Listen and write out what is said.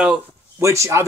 Which